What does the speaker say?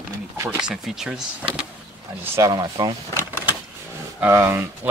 Many quirks and features. I just sat on my phone.